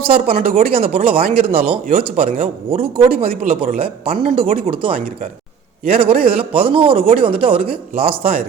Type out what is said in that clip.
Sir 12 கோடிக்கு அந்த பொருளை வாங்கியிருந்தாலும் யோசிச்சு பாருங்க, 1 கோடி மதிப்புள்ள பொருளை 12 கோடி கொடுத்து வாங்கியிருக்காரு. ஏறக்குறைய இதில் 11 கோடி வந்துட்டு அவருக்கு லாஸ் தான் இருக்கு.